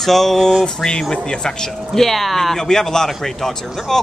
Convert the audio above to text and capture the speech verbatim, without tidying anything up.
So free with the affection. You know? Yeah. I mean, you know, we have a lot of great dogs here. They're all